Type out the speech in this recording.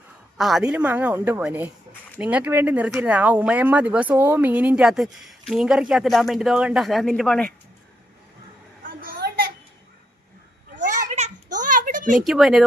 ആ അതിലും മാങ്ങ ഉണ്ട് മോനെ. നിങ്ങൾക്ക് വേണ്ടി നിർത്തിയിരുന്ന ആ ഉമയമ്മ ദിവസവും മീനിന്റെ അകത്ത് മീൻകറിക്കകത്ത് ഇടാൻ വേണ്ടി. കണ്ട അതാ നിന്റെ പോണേ. നിക്ക് മോനെ.